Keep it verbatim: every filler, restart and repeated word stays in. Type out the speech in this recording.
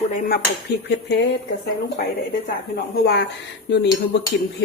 ผู้ใดมักบักพริกเผ็ดๆก็ใส่ลงไปได้เด้อจ้าพี่น้องเพราะว่าอยู่นี่เพิ่นบ่กินเผ็ด